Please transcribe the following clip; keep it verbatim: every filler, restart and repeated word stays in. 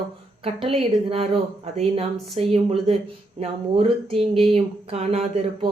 கட்டளையிடுகிறாரோ அதை நாம் செய்யும் பொழுது நாம் ஒரு தீங்கையும் காணாதிருப்போம்.